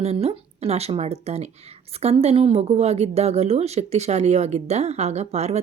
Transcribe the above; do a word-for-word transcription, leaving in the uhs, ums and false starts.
ನಾಶ ಮಾಡುತ್ತಾನೆ. ಸ್ಕಂದನು ಮಗುವಾಗಿದ್ದಾಗಲೂ ಶಕ್ತಿಶಾಲಿಯಾಗಿದ್ದ. ಆಗ ಪಾರ್ವತಿ.